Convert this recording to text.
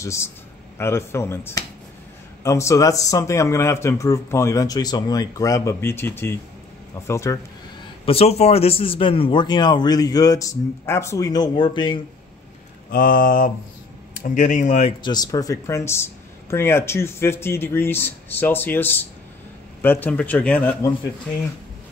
Just out of filament. So that's something I'm gonna have to improve upon eventually. So I'm gonna grab a BTT filter. But so far, this has been working out really good. Absolutely no warping. I'm getting like just perfect prints. Printing at 250 degrees Celsius. Bed temperature again at 115.